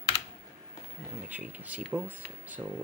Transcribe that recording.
And make sure you can see both. So